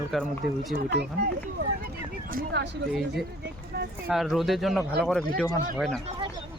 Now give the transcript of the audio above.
হালকার মধ্যে হয়েছে ভিডিও খান। এই যে, আর রোদের জন্য ভালো করে ভিডিও খান হয় না।